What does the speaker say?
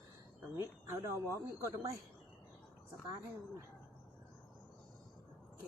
ตรงนี้ outdoor walk นี่กดลงไป สตาร์ทให้มันหน่อยโอเค